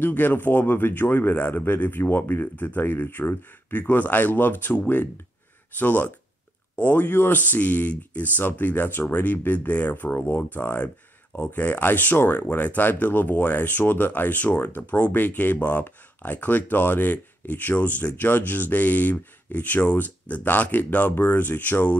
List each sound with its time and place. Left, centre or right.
0.0 s speech: left
21.1 s speech: left